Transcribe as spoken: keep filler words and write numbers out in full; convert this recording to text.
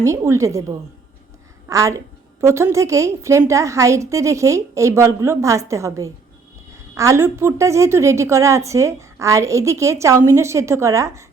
আমি উল্টে দেব। আর প্রথম থেকেই ফ্লেমটা হাইতে রেখেই এই বলগুলো ভাজতে হবে। আলুর পুরটা যেহেতু রেডি করা আছে আর এদিকে চাউমিনও সেদ্ধ করা।